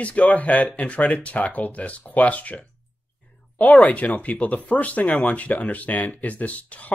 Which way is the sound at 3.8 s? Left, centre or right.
Left.